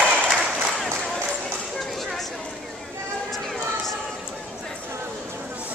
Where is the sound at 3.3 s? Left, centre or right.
Centre.